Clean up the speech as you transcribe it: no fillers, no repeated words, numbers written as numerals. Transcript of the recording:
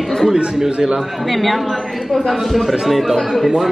Kuli si mi vzela. Vem, ja. Presneto. Po mojem.